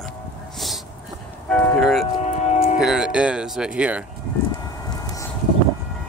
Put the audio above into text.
Here it is right here.